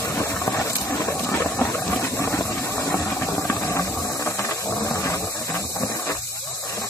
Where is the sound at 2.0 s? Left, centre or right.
Left.